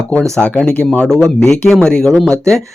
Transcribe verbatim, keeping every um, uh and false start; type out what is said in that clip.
ಸಾಕಾಣಿಕೆ ಮಾಡುವ ಮೇಕೆ ಮರಿಗಳು ಮತ್ತೆ.